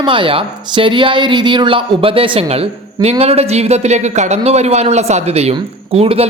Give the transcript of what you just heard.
ശരിയായ രീതിയിലുള്ള ഉപദേശങ്ങൾ നിങ്ങളുടെ ജീവിതത്തിലേക്ക് കടന്നു വരുവാനുള്ള സാധ്യതയും കൂടുതൽ.